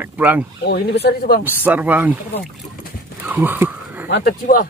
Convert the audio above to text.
Bang. Oh, ini besar itu, Bang. Besar, Bang. Bang. Mantap jiwa.